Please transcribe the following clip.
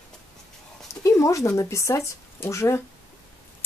И можно написать уже.